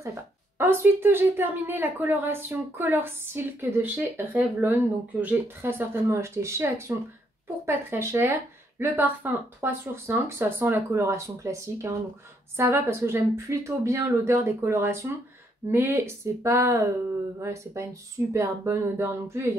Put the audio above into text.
Pas. Ensuite, j'ai terminé la coloration Color Silk de chez Revlon, donc j'ai très certainement acheté chez Action pour pas très cher. Le parfum 3 sur 5, ça sent la coloration classique, hein, donc ça va parce que j'aime plutôt bien l'odeur des colorations, mais c'est pas, voilà, c'est pas une super bonne odeur non plus.